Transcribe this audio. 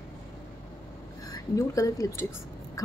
Nude colour की lipsticks.